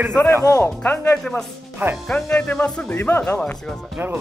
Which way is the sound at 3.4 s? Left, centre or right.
Centre.